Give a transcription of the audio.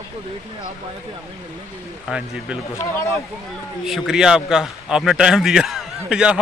आपको देख लें, आप आए थे हमें मिलने के लिए। हाँ जी बिल्कुल, शुक्रिया आपका, आपने टाइम दिया। या।